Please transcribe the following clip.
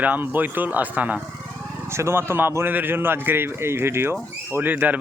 গ্রাম বৈতল আস্তানা। শুধুমাত্র মা বোনেদের জন্য আজকের এই ভিডিও। অলির দরবার।